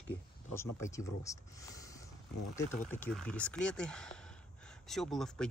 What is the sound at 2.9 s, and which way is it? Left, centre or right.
Speech, centre.